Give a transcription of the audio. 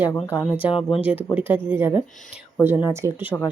এখন, কারণ হচ্ছে আমার বোন যেহেতু পরীক্ষা দিতে যাবে, ওই জন্য আজকে একটু সকাল।